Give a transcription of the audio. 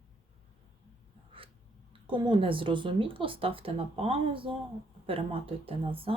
Кому не зрозуміло, ставте на паузу, перематуйте назад.